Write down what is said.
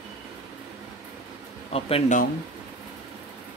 Up and down.